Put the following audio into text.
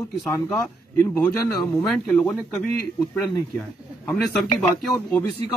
किसान का इन बहुजन मूवमेंट के लोगों ने कभी उत्पीड़न नहीं किया है। हमने सबकी बात की और ओबीसी का।